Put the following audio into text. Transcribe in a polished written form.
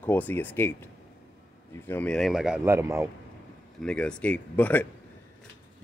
Of course, he escaped. You feel me? It ain't like I let him out. The nigga escaped, but.